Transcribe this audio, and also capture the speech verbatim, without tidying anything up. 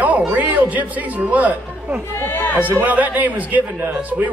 Y'all real gypsies or what? I said, well, that name was given to us. We